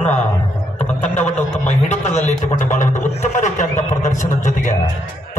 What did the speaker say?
ತಮ್ಮ ತಂಡವನ್ನು ತಮ್ಮ ಹಿಡಿತದಲ್ಲಿ ಇಟ್ಟುಕೊಂಡು ಬಹಳ ಒಂದು ಉತ್ತಮ ರೀತಿಯಾದಂತಹ ಪ್ರದರ್ಶನದ ಜೊತೆಗೆ.